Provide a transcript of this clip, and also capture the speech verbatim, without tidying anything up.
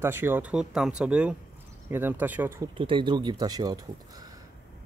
Ptasi odchód, tam co był. Jeden ptasi odchód, tutaj drugi ptasi odchód.